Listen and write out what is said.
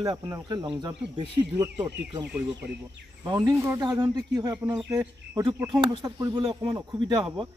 আপোনালোকে লং জাম্পটো বেছি দূৰত্ব অতিক্ৰম কৰিব পাৰিব। বাউণ্ডিং কৰোঁতে সাধাৰণতে কি হয়, আপোনালোকে হয়তো প্ৰথম অৱস্থাত কৰিবলৈ অকণমান অসুবিধা হ'ব।